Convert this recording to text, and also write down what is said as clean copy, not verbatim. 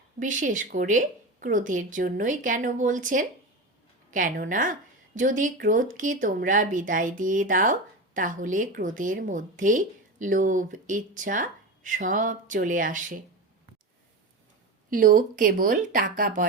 বিশেষ করে ক্রোধের জন্যই কেন বলছেন? কেননা যদি ক্রোধকে তোমরা বিদায় দিয়ে দাও, তাহলে ক্রোধের মধ্যেই লোভ, ইচ্ছা সব চলে আসে। লোভ কেবল টাকা।